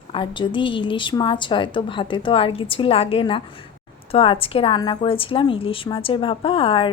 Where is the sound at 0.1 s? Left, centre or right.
Left.